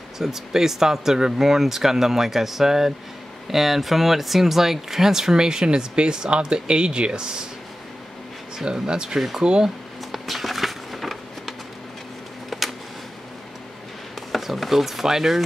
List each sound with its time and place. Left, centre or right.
0.2 s speech: centre
8.6 s speech: centre
10.1 s a sound: centre
14.3 s speech: centre